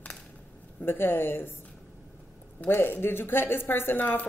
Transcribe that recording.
Because what, did you cut this person off?